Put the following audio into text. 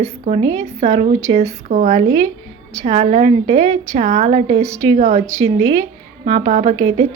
వేసుకొని సర్వ్ చేసుకోవాలి. చాలా అంటే చాలా టేస్టీగా వచ్చింది. మా పాపకైతే.